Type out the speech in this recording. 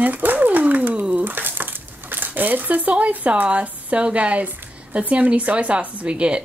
Ooh, it's a soy sauce. So guys, let's see how many soy sauces we get.